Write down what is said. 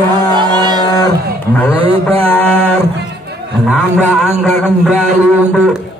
Melebar, menambah angka kembali untuk.